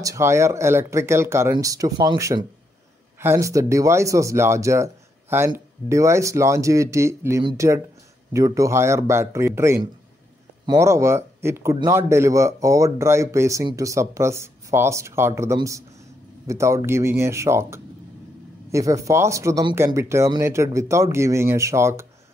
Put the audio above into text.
Higher electrical currents to function. Hence, the device was larger and device longevity limited due to higher battery drain. Moreover, it could not deliver overdrive pacing to suppress fast heart rhythms without giving a shock. If a fast rhythm can be terminated without giving a shock,